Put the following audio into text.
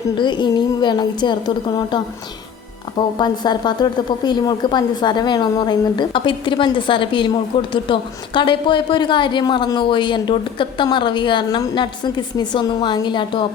ഇനിയും വേണമെങ്കിൽ ചേർത്ത് കൊടുക്കണം കേട്ടോ. അപ്പോൾ പഞ്ചസാര പാത്രം എടുത്തപ്പോൾ പീലിമോൾക്ക് പഞ്ചസാര വേണമെന്ന് പറയുന്നുണ്ട്. അപ്പോൾ ഇത്തിരി പഞ്ചസാര പീലിമോൾക്ക് കൊടുത്തിട്ടോ. കടയിൽ പോയപ്പോൾ ഒരു കാര്യം മറന്നുപോയി. എന്റെ ഒടുക്കത്തെ മറവി കാരണം നട്ട്സും കിസ്മിസും ഒന്നും വാങ്ങില്ല കേട്ടോ.